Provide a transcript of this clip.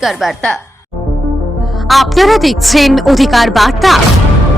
বার্তা। আপনারা দেখছেন অধিকার বার্তা।